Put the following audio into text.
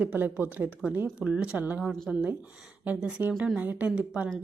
తిప్పలేకపోతున్నారు ఎత్తుకొని, ఫుల్ చల్లగా ఉంటుంది. At the same time night time తిప్పాలంటే.